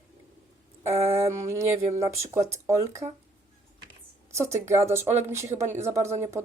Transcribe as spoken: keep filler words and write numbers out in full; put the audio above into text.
Em, nie wiem, na przykład Olka? Co ty gadasz? Olek mi się chyba nie- za bardzo nie podoba.